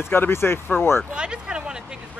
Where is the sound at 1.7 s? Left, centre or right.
Centre.